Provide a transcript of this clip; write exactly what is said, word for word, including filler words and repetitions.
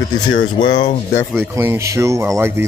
These here as well. Definitely a clean shoe. I like these.